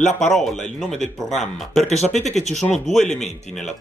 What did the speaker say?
La parola, il nome del programma, perché sapete che ci sono due elementi nella